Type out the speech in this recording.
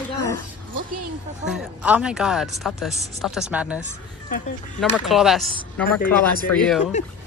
Looking for clothes. Oh my god, stop this. Stop this madness. No more clothes. No more clothes for you.